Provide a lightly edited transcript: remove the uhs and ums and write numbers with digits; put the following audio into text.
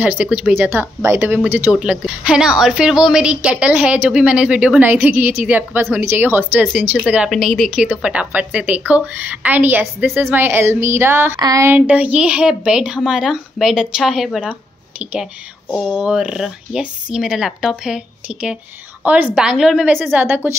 घर से कुछ भेजा था, by the way मुझे चोट लग गई है ना। और फिर वो मेरी केटल है, जो भी मैंने वीडियो बनाई थी कि ये चीज़ें आपके पास होनी चाहिए, हॉस्टल एसेंशियल्स, अगर आपने नहीं देखी तो फटाफट से देखो। And yes, this is my almirah. And ये है बेड, हमारा बेड अच्छा है बड़ा, ठीक है। और यस, ये मेरा लैपटॉप है, ठीक है। और बैंगलोर में वैसे ज़्यादा कुछ